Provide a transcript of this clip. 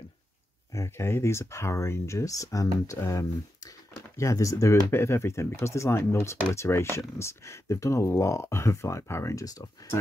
Okay, these are Power Rangers, and yeah, there's a bit of everything because there's like multiple iterations. They've done a lot of like Power Ranger stuff.